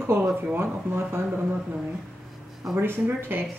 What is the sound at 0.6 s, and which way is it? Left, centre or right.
Speech, right.